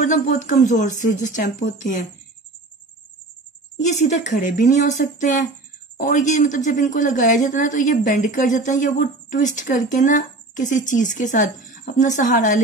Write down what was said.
ना बहुत कमज़ोर से जो स्टैम्प होते हैं, ये सीधे खड़े भी नहीं हो सकते हैं। और ये मतलब जब इनको लगाया जाता है ना तो ये बेंड कर जाता है या वो ट्विस्ट करके ना किसी चीज़ के साथ अपना सहारा।